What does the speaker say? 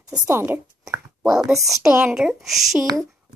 The stander. Well, the stander, she